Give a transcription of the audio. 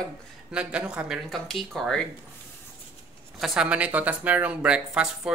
Nag ano ka, meron kang key card. Kasama nito, tas merong breakfast for